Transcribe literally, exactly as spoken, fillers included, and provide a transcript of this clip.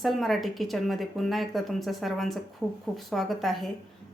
अस्सल मराठी किचनमध्ये पुन्हा एकदा तुमचं सर्वांचं खूप खूप स्वागत आहे.